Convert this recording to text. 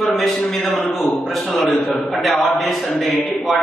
Information మీద మనకు ప్రశ్నలు అడుగుతాడు. అంటే ఆర్డిఎస్ అంటే ఏంటి, వాటి